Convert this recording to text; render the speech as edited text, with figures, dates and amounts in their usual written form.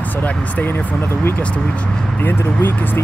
So that I can stay in here for another week. As the end of the week is the